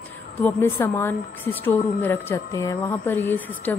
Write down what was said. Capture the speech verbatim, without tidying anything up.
तो वो अपने सामान किसी स्टोर रूम में रख जाते हैं। वहाँ पर ये सिस्टम।